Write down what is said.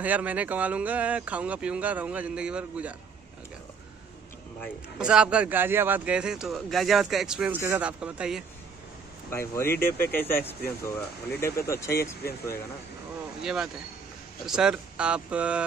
1000 महीने कमा लूँगा, खाऊंगा पीऊँगा रहूँगा ज़िंदगी भर गुजार। भाई। सर आपका गाजियाबाद गए थे तो गाजियाबाद का एक्सपीरियंस कैसा था आपका, बताइए। भाई हॉलीडे पे कैसा एक्सपीरियंस होगा? हॉलीडे पे तो अच्छा ही एक्सपीरियंस होएगा ना। ओ ये बात है। तो सर आप।